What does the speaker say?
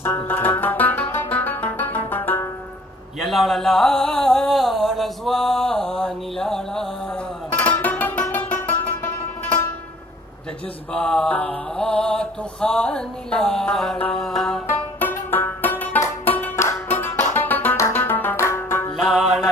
یا لاړه لاړه ځواني لاړه، د جذباتو خاني لاړه. لاړه.